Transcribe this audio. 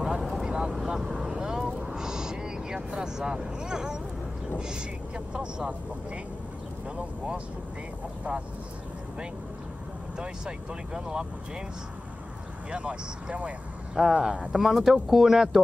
Horário combinado, tá? Não chegue atrasado. Não chegue atrasado, ok? Eu não gosto de atrasos, tudo bem? Então é isso aí, tô ligando lá pro James e é nóis. Até amanhã. Ah, tomar no teu cu, né,